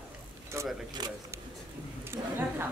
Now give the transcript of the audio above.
तपाईँहरूलाई के लागेको छ?